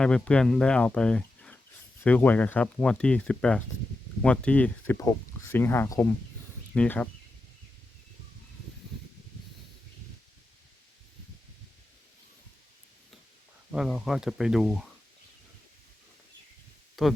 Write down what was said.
ให้เพื่อนๆได้เอาไป ซื้อหวยกันครับ งวดที่ 18 งวดที่ 16 สิงหาคม นี้ครับ แล้วเราก็จะไปดู ต้น